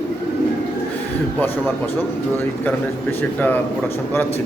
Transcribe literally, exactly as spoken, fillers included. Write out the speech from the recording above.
পশম আর পশম, তো এই কারণে বেশি একটা প্রোডাকশন করাচ্ছি।